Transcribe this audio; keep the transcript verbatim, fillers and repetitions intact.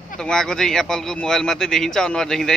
त उहाँको चाहिँ एप्पलको मोबाइल मात्रै देखिन्छ, अनुहार देखिँदैन।